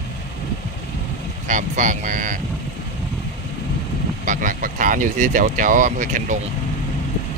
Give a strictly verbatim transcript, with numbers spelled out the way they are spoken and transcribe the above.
ข้ามฟากมา ปักหลักปักฐานอยู่ที่แถวแถวอำเภอแคนดง